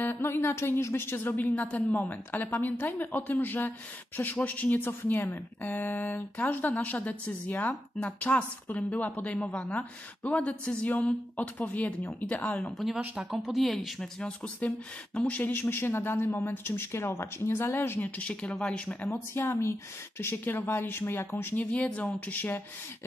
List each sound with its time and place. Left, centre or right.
0.0 s a woman's voice: left
12.7 s speech: centre
14.2 s a woman's voice: centre
18.2 s speech: centre
19.0 s a woman's voice: left